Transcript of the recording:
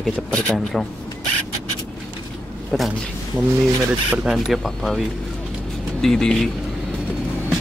के चप्पल पहन रहा हूँ, पता नहीं मम्मी भी मेरे चप्पल पहनती है, पापा भी, दीदी भी।